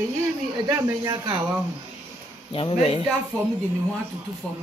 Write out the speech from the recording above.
Ɛyɛ mi ɛda a menya kaa wa ho. Nyame bɛyɛ. Mɛda fam de me ho atoto fam.